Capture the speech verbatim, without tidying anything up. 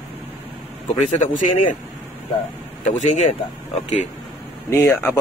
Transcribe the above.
Kompresor tak pusing ni kan? Tak. Tak pusing kan? Tak. Okey. Ni abang.